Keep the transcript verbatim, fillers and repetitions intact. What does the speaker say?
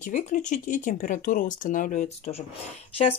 Выключить, и температура устанавливается тоже. Сейчас.